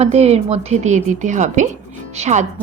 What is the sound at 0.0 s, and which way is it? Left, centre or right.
Speech, right.